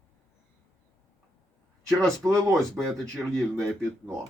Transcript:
Чи расплылось бы это чернильное пятно?